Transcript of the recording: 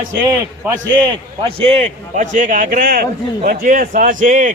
500, 500, 500, 500, 11, 25, 600.